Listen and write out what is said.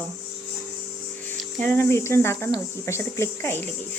ഞാനെല്ലാം വീട്ടിലുണ്ടാക്കാൻ നോക്കി, പക്ഷെ അത് ക്ലിക്കായില്ല ഗൈസ്.